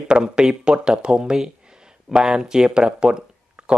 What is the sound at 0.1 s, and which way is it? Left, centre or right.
Speech, centre.